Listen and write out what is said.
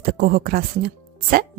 Такого красення. Це